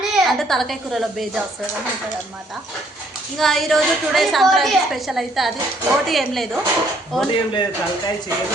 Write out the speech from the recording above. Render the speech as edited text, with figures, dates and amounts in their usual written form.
అంటే తలకాయ కూరలో బేజా వస్తుంది అని ఉంటుంది అనమాట. ఇంకా ఈరోజు టుడే సంక్రాంతి స్పెషల్ అయితే అది. ఓటి ఏం లేదు. ఏం లేదు, తలకాయ చికెన్.